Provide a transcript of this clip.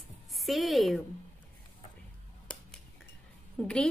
Save. Green.